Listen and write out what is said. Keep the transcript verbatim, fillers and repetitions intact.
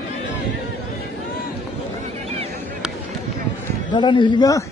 डंडा नहीं हिल गया।